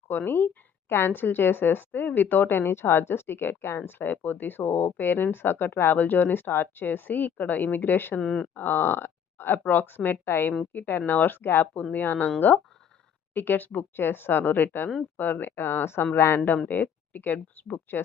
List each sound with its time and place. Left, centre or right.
0.1 s speech: left
8.2 s speech: centre
8.5 s speech: left
13.3 s speech: left